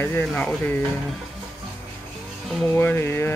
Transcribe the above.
Với anh Hậu thì mua thì.